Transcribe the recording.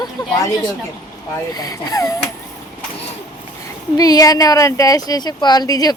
Quality okay, quality. బియ్యాన్ని ఎవరైనా taste చేసి క్వాలిటీ.